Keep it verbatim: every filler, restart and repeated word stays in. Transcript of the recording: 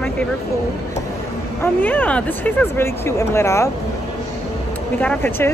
My favorite food. Um, yeah, this place is really cute and lit up. We got our pictures.